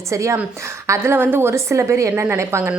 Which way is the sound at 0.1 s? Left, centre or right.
Right.